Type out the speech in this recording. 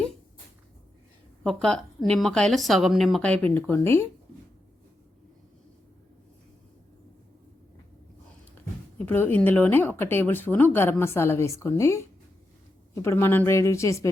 ఒక నిమ్మకాయలో సగం నిమ్మకాయ పిండుకోండి. ఇప్పుడు ఇందులోనే 1 టేబుల్ స్పూను గరం మసాలా వేసుకోండి. ఇప్పుడు మనం రెడీ చేసి